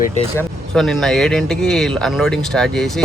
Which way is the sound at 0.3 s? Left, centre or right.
Centre.